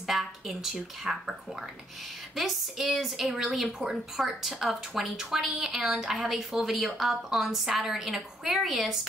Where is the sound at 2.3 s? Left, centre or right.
Centre.